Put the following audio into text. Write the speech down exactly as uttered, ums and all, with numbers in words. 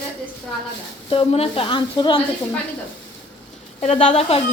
Test তো আলাদা। তো মনে একটা আন ছোট আনতে তুমি। পানি দাও। এটা দাদা কয়েকদিন।